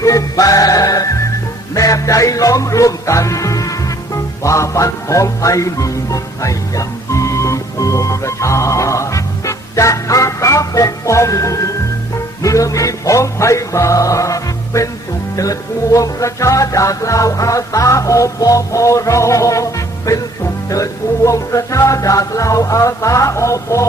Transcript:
รูปแบบ แนบใจล้อมร่วมกัน ว่าฟันของไทยมีให้ยำยีปวงประชา จะอาสาปกป้อง เมื่อมีพ้องภัยมา เป็นสุขเจิดปวงประชาจากเหล่าอาสาอปพร เป็นสุขเจิดปวงประชาจากเหล่าอาสาอป.